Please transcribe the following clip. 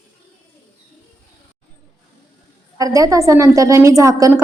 अर्ध्या तासानंतर मी झाकण.